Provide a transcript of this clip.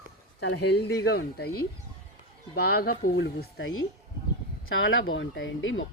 చాలా హెల్దీగా ఉంటాయి, బాగా పువ్వులు పూస్తాయి, చాలా బాగుంటాయండి.